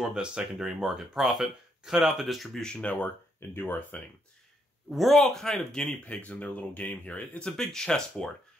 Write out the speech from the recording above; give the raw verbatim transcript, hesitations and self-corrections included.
That secondary market profit, cut out the distribution network, and do our thing. We're all kind of guinea pigs in their little game here. It's a big chessboard.